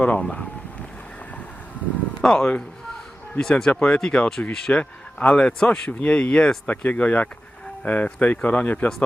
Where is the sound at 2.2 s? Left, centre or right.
Centre.